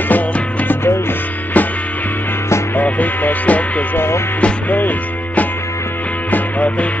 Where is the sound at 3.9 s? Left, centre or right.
Left.